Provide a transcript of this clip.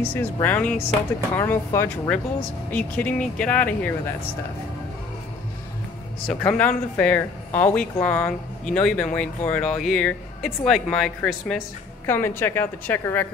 Reese's brownie, salted caramel fudge ripples? Are you kidding me? Get out of here with that stuff. So come down to the fair all week long. You know you've been waiting for it all year. It's like my Christmas. Come and check out the Checker.